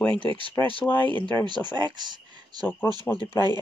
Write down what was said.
Going to express y in terms of x. So cross multiply.